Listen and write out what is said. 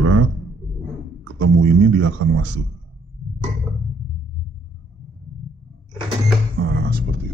Ketemu ini dia akan masuk. Nah, seperti